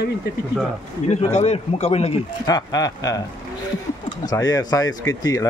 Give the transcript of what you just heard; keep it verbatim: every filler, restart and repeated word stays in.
Sudah. Ini sudah kahwin, mau kahwin lagi. Saya saiz kecil lah.